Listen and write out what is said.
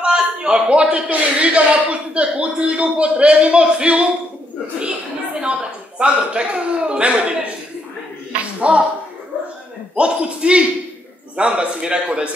Opasnio. Pa hoćete li vi da napustite kuću i da upotrebimo silu? Vi mi se ne obraćajte. Sandro, čekaj, nemoj da ideš. Šta? Otkud ti? Znam da si mi rekao da je se